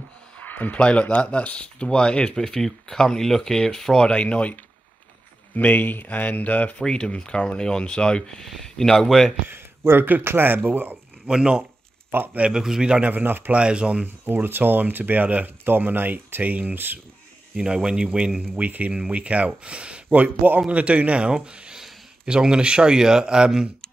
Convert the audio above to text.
and play like that, that's the way it is. But if you currently look here, it's Friday night, me and Freedom currently on. So, you know, we're a good clan, but we're not up there because we don't have enough players on all the time to be able to dominate teams, you know, when you win week in, week out. Right, what I'm going to do now is I'm going to show you.